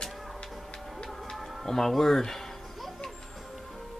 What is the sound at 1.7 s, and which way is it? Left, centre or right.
Speech, centre.